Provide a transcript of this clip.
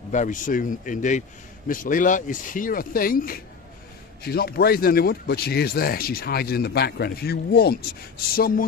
Very soon indeed. Miss Leela is here, I think. She's not braving anyone, but she is there. She's hiding in the background. If you want someone